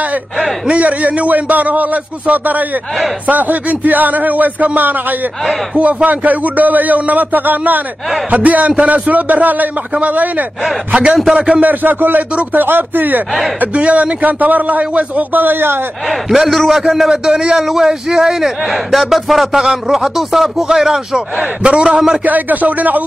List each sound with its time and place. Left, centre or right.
0.7 s a man's voice: right
6.0 s a man's voice: right
11.3 s speech: centre
11.6 s a man's voice: right
13.7 s a man's voice: right
16.1 s a man's voice: centre
17.1 s speech: centre
17.6 s a man's voice: centre
22.2 s a man's voice: right